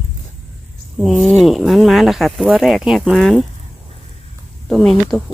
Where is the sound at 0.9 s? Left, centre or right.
Centre.